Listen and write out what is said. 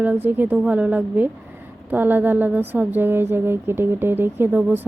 লাগছে, খেতেও ভালো লাগবে। তো আলাদা আলাদা সব জায়গায় জায়গায় কেটে কেটে রেখে দেবো।